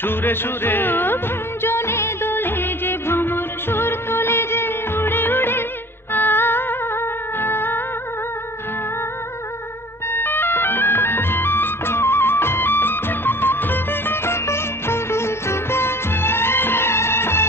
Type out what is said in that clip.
সুরে সুরে। গুঞ্জনে দোলে যে ভ্রমর সুর তোলে যে উড়ে উড়ে।